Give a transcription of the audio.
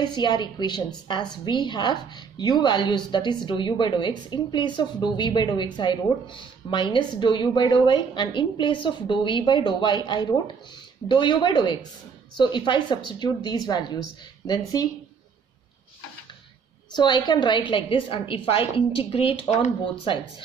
CR equations, as we have u values, that is dou u by dou x, in place of dou v by dou x I wrote minus dou u by dou y, and in place of dou v by dou y I wrote dou u by dou x. So if I substitute these values, then see, so I can write like this, and if I integrate on both sides.